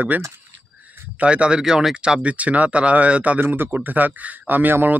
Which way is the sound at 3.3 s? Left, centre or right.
Right.